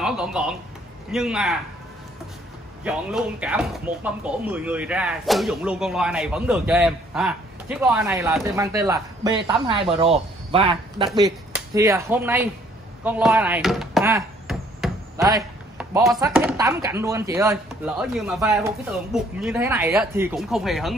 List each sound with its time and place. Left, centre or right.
0.0 s speech: centre
2.8 s speech: centre
13.0 s a sound: centre
16.2 s speech: centre